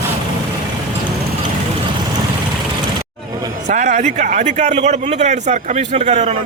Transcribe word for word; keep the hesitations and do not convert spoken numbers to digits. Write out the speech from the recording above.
Sir, అధిక అధికారులు కూడా ముందుకు రండి సార్. కమిషనర్ గారు ఎవరైనా.